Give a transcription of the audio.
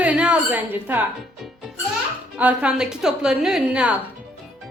Öne al bence ta. Ne? Arkandaki toplarını önüne al.